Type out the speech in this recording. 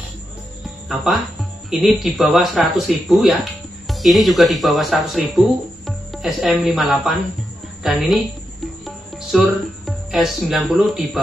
Apa? Ini di bawah 100.000 ya. Ini juga di bawah 100.000 SM58, dan ini Shure S90 di bawah.